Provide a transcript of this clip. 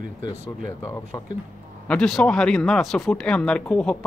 Interesse og glede av sjakken. Ja, du sa här innan att så fort NRK hoppar